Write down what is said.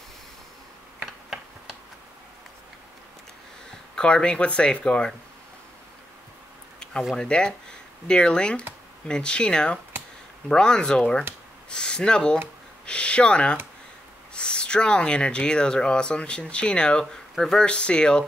Carbink with Safeguard. I wanted that. Deerling, Minccino, Bronzor, Snubbull, Shauna, Strong Energy, those are awesome. Cinccino, Reverse Seal.